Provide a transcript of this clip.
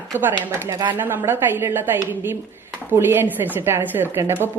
പറയാൻ പറ്റില്ല, കാരണം നമ്മുടെ കയ്യിലുള്ള തൈരിന്റെയും പുളി അനുസരിച്ചിട്ടാണ് ചേർക്കേണ്ടത്. അപ്പോൾ